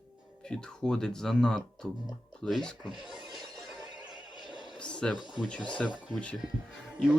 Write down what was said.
Підходить занадто близько. Все в кучі, все в кучі. І